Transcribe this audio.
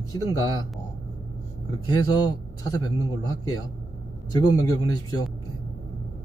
쉬든가 그렇게 해서 찾아뵙는 걸로 할게요. 즐거운 명절 보내십시오. 네.